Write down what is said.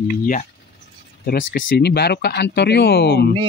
Iya. Terus ke sini baru ke antorium.